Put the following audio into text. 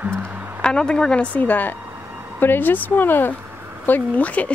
I don't think we're gonna see that, but I just wanna, like, look at